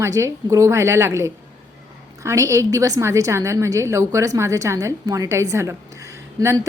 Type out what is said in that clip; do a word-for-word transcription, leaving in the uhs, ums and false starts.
माझे ग्रो व्हायला लागले आणि एक दिवस माझे चॅनल म्हणजे लवकरच माझं चॅनल मॉनिटाईज झालं. नंतर.